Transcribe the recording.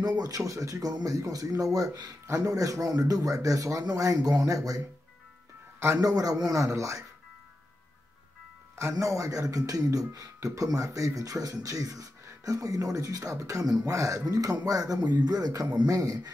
Know what choice that you're going to make. You're going to say, you know what? I know that's wrong to do right there, so I know I ain't going that way. I know what I want out of life. I know I got to continue to put my faith and trust in Jesus. That's when you know that you start becoming wise. When you come wise, that's when you really become a man.